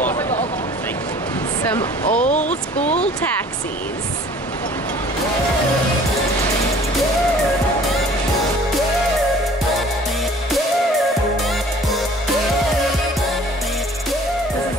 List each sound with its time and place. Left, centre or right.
1.6 s speech: centre
2.2 s speech: left